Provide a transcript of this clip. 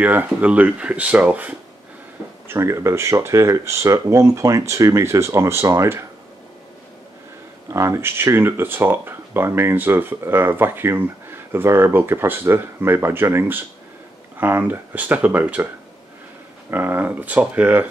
The loop itself, try and get a better shot here. It's 1.2 meters on a side, and it's tuned at the top by means of a vacuum variable capacitor made by Jennings and a stepper motor. At the top here